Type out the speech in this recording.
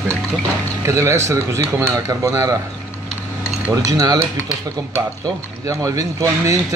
Perfetto. Che deve essere così come nella carbonara originale, piuttosto compatto. Andiamo eventualmente